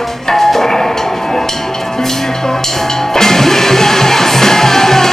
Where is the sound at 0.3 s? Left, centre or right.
Centre.